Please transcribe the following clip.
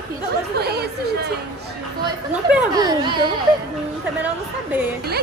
Não foi isso, gente? Foi. Não pergunta, não pergunta, é melhor não saber.